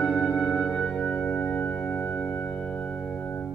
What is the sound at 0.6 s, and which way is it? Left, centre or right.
Music, left.